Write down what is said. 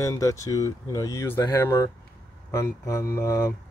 In that you use the hammer on.